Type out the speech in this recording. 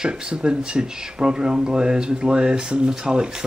Strips of vintage broderie anglaise with lace and metallic